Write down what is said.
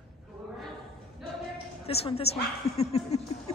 This one, this one.